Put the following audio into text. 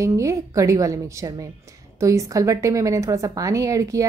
कढ़ी वाले मिक्सचर में। तो इस खलबट्टे में मैंने थोड़ा सा पानी ऐड किया।